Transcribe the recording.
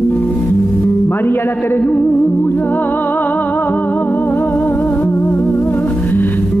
María la ternura.